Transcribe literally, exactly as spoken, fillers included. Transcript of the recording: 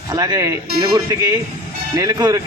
అలాగే ఇనుగుర్తికి, నెలకూరుకి.